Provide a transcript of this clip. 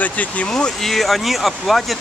Зайти к нему, и они оплатят.